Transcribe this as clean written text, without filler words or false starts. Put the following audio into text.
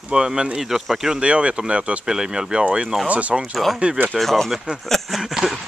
Men idrottsbakgrund, det jag vet om det är att du har spelat i Mjölby AI någon säsong så vet jag ibland.